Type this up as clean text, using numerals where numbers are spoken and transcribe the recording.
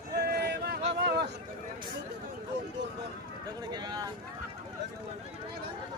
दगड घ्या.